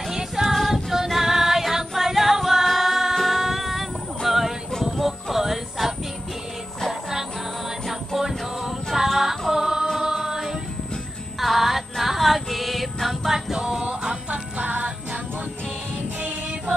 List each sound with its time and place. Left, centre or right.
0.1 s music: centre
0.6 s a capella: centre
1.6 s music: centre
4.3 s a sound: centre
4.9 s music: centre
11.3 s music: centre
13.6 s music: right
14.3 s music: right